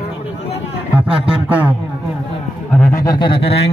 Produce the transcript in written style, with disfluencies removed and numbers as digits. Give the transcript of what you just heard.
अपना टीम को रेडी करके रखे रहेंगे।